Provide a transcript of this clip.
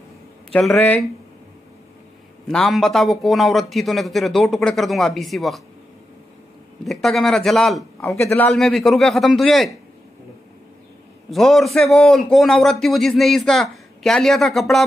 चल रहे, नाम बता वो कौन औरत थी, तो नहीं तो तेरे दो टुकड़े कर दूंगा अभी इसी वक्त। देखता क्या मेरा जलाल, आओ के जलाल में भी करूँ क्या खत्म तुझे? जोर से बोल, कौन औरत थी वो जिसने इसका क्या लिया था कपड़ा?